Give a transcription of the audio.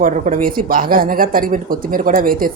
Powder కూడా వేసి బాగా సన్నగా తరిగి పెట్టి కొత్తిమీర కూడా వేసేసి.